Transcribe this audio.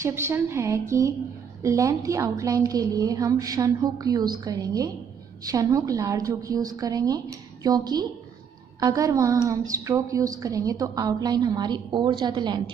Exception है कि lengthy outline के लिए हम शन हुक यूज़ करेंगे, शन hook large hook use करेंगे, क्योंकि अगर वहाँ हम स्ट्रोक यूज़ करेंगे तो आउटलाइन हमारी और ज़्यादा लेंथी।